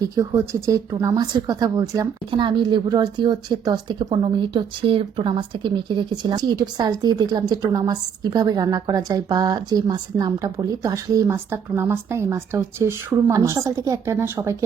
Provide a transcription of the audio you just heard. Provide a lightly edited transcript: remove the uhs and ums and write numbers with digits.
এদিকে হচ্ছে যে টোনা মাছের কথা বলছিলাম, এখানে আমি লেবু রস দিয়ে হচ্ছে 10 থেকে 15 মিনিট হচ্ছে টোনা মাছটাকে মেখে রেখেছিলাম। ইউটিউব সার্চ দিয়ে দেখলাম যে টোনা মাছ কিভাবে রান্না করা যায় বা যে মাছের নামটা বলি, তো আসলে এই মাছটা টোনা মাছ না, এই মাছটা হচ্ছে সুরমা মাছ। আমি সকাল থেকে একটা না সবাইকে।